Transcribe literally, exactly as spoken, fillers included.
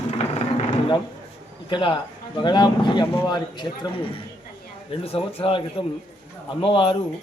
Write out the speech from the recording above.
ఉన్నాం. ఇక్కడ బగళాముఖి అమ్మవారి క్షేత్రము రెండు సంవత్సరాల క్రితం అమ్మవారు.